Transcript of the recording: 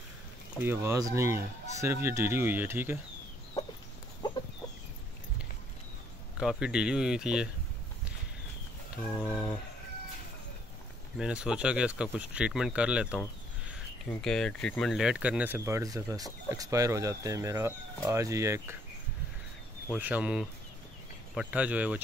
कोई आवाज़ नहीं है, सिर्फ ये ढीली हुई है, ठीक है, काफ़ी ढीली हुई थी ये। तो मैंने सोचा कि इसका कुछ ट्रीटमेंट कर लेता हूँ, क्योंकि ट्रीटमेंट लेट करने से बर्ड्स एक्सपायर हो जाते हैं। मेरा आज ही एक पोशा मुँह पट्ठा जो है वो।